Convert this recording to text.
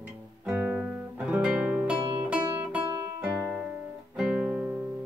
(no speech)